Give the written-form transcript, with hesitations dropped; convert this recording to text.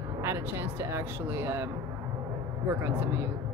I had a chance to actually work on some of you.